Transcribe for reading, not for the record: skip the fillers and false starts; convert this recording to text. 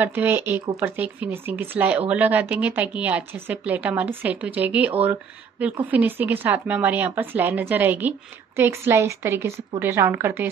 करते हुए एक ऊपर से एक फिनिशिंग की सिलाई और लगा देंगे ताकि ये अच्छे से प्लेट हमारी सेट हो जाएगी और बिल्कुल फिनिशिंग के साथ में हमारे यहाँ पर सिलाई नजर आएगी। तो एक सिलाई इस तरीके से पूरे राउंड करते हुए।